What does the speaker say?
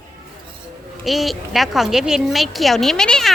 อีแล้วของยายพินไม่เขียวนี้ไม่ได้